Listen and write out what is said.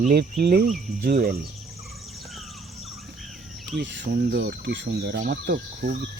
লিফলি জুয়েল, কি সুন্দর, কি সুন্দর। আমার তো খুব।